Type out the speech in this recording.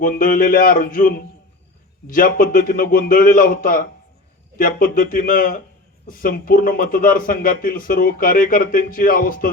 गोंधळलेल्या अर्जुन ज्या पद्धतीनं गोंधळलेला होता त्या पद्धतीनं संपूर्ण मतदारसंघातील सर्व कार्यकर्त्यांची अवस्था.